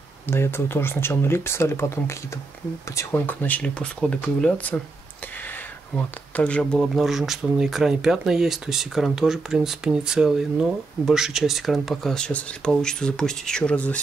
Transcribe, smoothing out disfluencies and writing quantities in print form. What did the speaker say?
До этого тоже сначала нули писали, потом какие-то потихоньку начали посткоды появляться. Вот. Также был обнаружен, что на экране пятна есть, то есть экран тоже, в принципе, не целый, но большая часть экрана пока. Сейчас, если получится запустить еще раз,